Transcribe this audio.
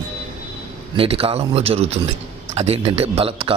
నేటి కాలంలో జరుగుతుంది. అదేంటంటే బలాత్కారం.